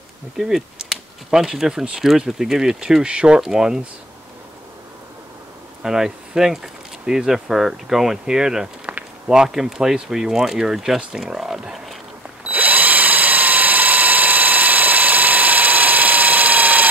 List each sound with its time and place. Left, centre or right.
0.4 s speech: centre
3.3 s speech: centre
5.8 s speech: centre
12.4 s drill: right